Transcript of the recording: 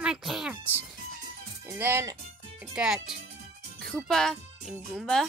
My pants! And then I got Koopa and Goomba.